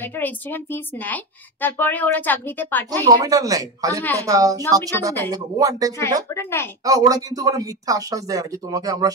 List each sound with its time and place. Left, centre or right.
0.0 s speech: centre
3.1 s speech: centre
6.3 s speech: centre
6.8 s speech: centre